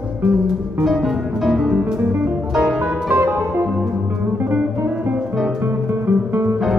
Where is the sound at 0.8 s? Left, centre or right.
Centre.